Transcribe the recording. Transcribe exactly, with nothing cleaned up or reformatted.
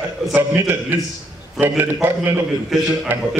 Submitted list from the Department of Education and Vocational.